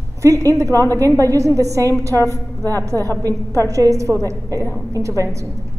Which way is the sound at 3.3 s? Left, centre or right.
Left.